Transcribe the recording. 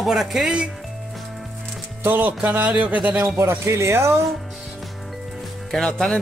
Por aquí, todos los canarios que tenemos por aquí liados, que nos están.